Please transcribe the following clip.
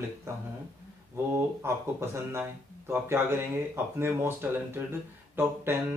लिखता हूँ वो आपको पसंद ना आए तो आप क्या करेंगे? अपने most talented top 10।